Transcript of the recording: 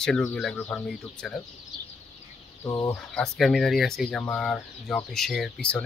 Rabiul agro farm YouTube channel. তো আজকে আমি দাঁড়িয়ে আছি যে আমার যে অফিসের পিছনে।